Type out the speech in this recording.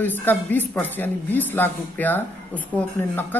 इसका 20% यानी 20 लाख रुपया उसको अपने नकद।